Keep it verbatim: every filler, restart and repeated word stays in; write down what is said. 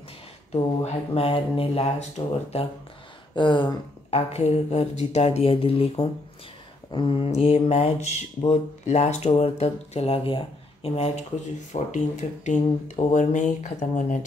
तो हेटमायर ने last over तक आखिर कर जिता दिया दिल्ली को। ये मैच बहुत लास्ट ओवर तक चला गया। ये मैच कुछ fourteen fifteen over में ही ख़त्म होना।